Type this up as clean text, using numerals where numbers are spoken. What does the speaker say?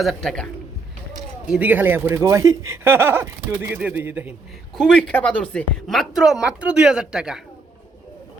হাজার টাকা। এদিকে খালি পরে গো ভাই, ওদিকে দিয়ে দিই। দেখেন খুবই খেপা ধরছে, মাত্র মাত্র 2000 টাকা।